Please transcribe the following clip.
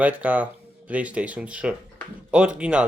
Wetka PlayStation 3. Oryginalna.